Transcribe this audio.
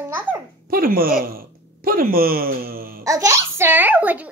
Another. Put 'em up. Put 'em up. Okay, sir. What do